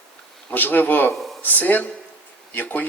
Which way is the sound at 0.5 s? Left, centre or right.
Left.